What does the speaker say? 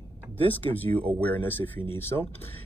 This gives you awareness if you need so.